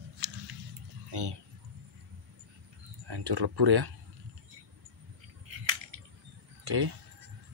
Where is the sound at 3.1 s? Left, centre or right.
Right.